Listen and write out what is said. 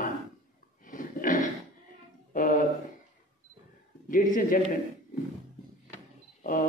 Ladies and gentlemen,